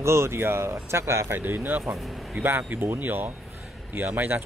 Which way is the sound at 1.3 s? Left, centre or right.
Right.